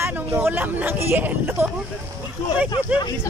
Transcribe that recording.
Umuulam ng yelo.